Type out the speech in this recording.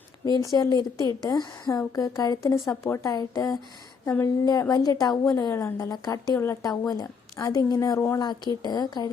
Wheel ചെയറിൽ ഇരുത്തിയിട്ട് അവൾക്ക് കഴുത്തിന് സപ്പോർട്ടായിട്ട് നമ്മൾ വലിയ ടവലുകളുണ്ടല്ലോ, കട്ടിയുള്ള ടവല്, അതിങ്ങനെ റോളാക്കിയിട്ട്.